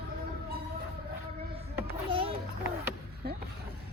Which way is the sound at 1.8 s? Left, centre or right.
Centre.